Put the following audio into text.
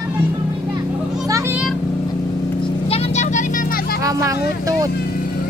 Zahir, jangan jauh dari mama. Zahir. Mama ngutut.